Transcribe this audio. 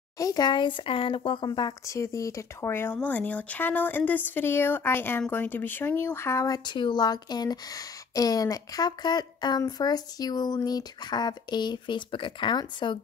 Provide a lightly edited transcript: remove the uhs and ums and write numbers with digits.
Hey guys, and welcome back to the Tutorial Millennial channel. In this video, I am going to be showing you how to log in in CapCut. First, you will need to have a Facebook account, so